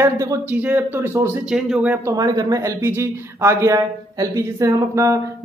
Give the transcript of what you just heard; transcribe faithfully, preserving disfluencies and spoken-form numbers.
देखो चीज़ें अब तो रिसोर्सेज चेंज हो गए, अब तो हमारे घर में L P G आ गया है, L P G से हम अपना।